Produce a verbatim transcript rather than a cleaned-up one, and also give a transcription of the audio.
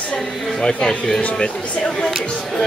Wi-Fi here is a bit.